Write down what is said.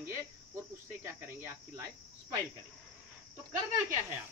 और उससे क्या करेंगे, आपकी लाइफ स्पाइल करेंगे। तो करना क्या है?